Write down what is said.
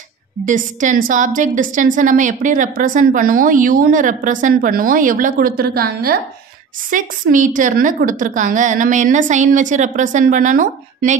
Distance. Object டிஸ்டன்ஸை நம்ம எப்படி represent பண்ணுவோம்? யூன்னு ரெப்ரசன்ட் பண்ணுவோம். எவ்வளோ கொடுத்துருக்காங்க? 6 மீட்டர்னு கொடுத்துருக்காங்க. நம்ம என்ன சைன் வச்சு ரெப்ரசன்ட் பண்ணணும்?